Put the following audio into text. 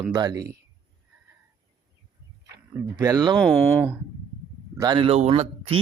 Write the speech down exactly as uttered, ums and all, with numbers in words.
పొందాలి. బెల్లం దానిలో ఉన్న తీ.